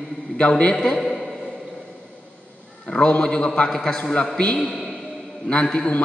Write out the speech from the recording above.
Gaudete. Romo juga pakai kasula pink. Nanti umat.